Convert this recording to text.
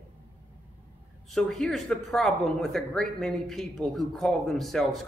So here's the problem with a great many people who call themselves